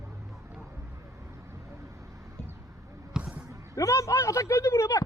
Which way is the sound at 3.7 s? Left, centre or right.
Left.